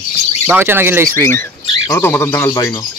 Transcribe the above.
Bakit siya naging lacewing? Ano to, matandang albino?